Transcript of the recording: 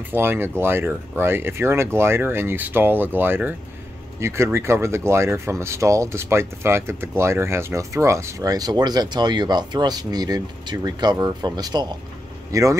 Flying a glider, right? If you're in a glider and you stall a glider, you could recover the glider from a stall despite the fact that the glider has no thrust, right? So what does that tell you about thrust needed to recover from a stall? You don't